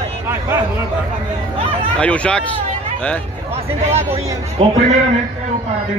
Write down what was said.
Aí o Jax, né? Bom, primeiramente quero parabenizar.